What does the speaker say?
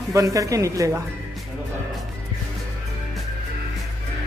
बन करके निकलेगा।